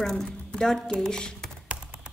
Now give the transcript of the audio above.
From .cache.